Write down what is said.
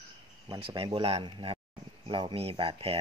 เหมือนสมัยโบราณนะครับ เรามีบาดแผล